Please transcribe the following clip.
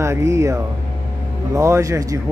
Ó. Lojas de